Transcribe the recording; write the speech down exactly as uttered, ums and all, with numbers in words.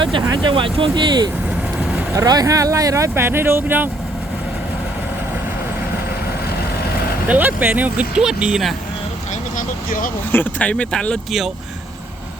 จะหาจังหวะช่วงที่ ร้อยห้าไล่ร้อยแปดให้ดูพี่น้อง แต่ร้อยแปดนี่มันก็จวดดีนะ รถไถไม่ทันรถเกี่ยวครับผม รถไถไม่ทันรถเกี่ยว